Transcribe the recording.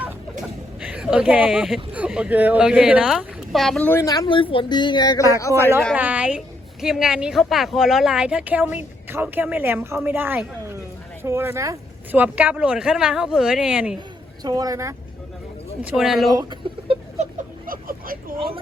โอเค โอเค โอเคเนาะ ป่ามันลุยน้ำลุยฝนดีไงก็เลย ปากคอเลาะ เอาใส่ยาง ร้าย ทีมงานนี้เขาปากคอเลาะร้าย ถ้าแค้วไม่เข้าแค้วไม่แหลมเข้าไม่ได้ โชว์เลยนะ สวบกลับโหลดขึ้นมาเข้าเผลอแน่นี่ โชว์อะไรนะ โชว์นรก